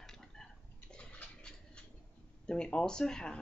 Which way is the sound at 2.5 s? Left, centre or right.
Centre.